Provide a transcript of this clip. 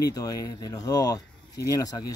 Es de los dos, si bien lo saqué.